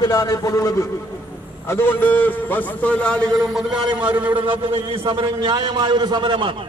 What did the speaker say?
ാണ് ഇപ്പോൾ ഉള്ളത്. അതുകൊണ്ട് ബസ് തൊഴിലാളികളും മുതലാളിമാരും ഇവിടെ നടത്തുന്ന ഈ സമരം ന്യായമായ ഒരു സമരമാണ്.